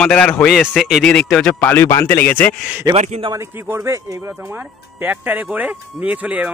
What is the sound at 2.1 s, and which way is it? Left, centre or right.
Speech, left.